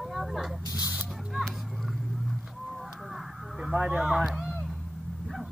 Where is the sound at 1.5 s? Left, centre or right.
Centre.